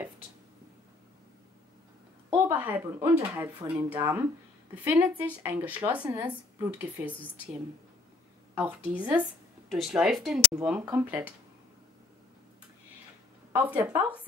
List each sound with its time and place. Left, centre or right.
2.3 s speech: centre
8.5 s speech: centre
13.5 s speech: centre